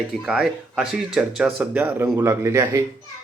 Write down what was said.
की काय, अशी चर्चा सध्या रंगू लागलेली आहे.